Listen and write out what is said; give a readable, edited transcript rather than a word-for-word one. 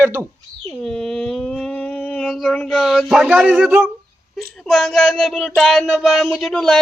તું ભંગારી છે તું. ભંગાર ને પેલું ટાયર ને બાય હું જેટલું.